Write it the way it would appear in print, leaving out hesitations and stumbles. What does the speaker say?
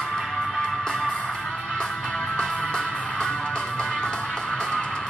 (no speech)